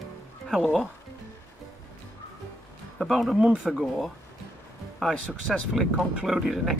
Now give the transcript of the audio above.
Hello. About a month ago, I successfully concluded an